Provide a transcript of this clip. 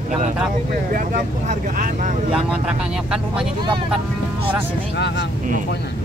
Yang ngontrak, Piagam penghargaan. Yang kontrakannya kan rumahnya juga bukan orang sini.